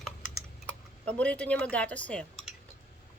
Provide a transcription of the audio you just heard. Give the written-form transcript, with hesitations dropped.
Paborito niya magatas eh.